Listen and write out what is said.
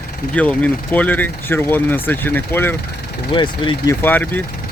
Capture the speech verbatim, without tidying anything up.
Ділом він в кольорі, червоний насичений колір, весь в рідній фарбі.